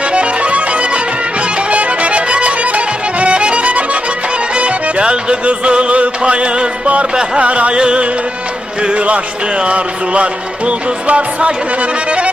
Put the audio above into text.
Gəldi qızılı payız, bar bəhər ayı, gül açdı arzular, ulduzlar sayı.